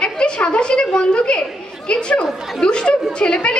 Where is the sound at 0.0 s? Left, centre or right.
Left.